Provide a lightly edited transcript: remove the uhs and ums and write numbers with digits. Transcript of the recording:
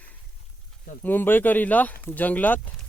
मुंबईकर इला जंगलात.